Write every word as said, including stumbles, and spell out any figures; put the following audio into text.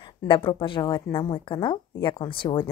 Добро пожаловать на мой канал. Я к вам сегодня.